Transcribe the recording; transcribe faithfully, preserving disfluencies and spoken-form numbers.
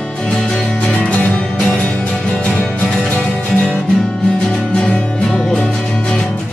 Hold on.